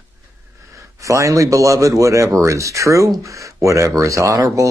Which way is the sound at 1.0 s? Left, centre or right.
Right.